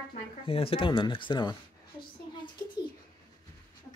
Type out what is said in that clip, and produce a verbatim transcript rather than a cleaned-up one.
Minecraft. Yeah, sit down then next to Noah. I was just saying hi to Kitty.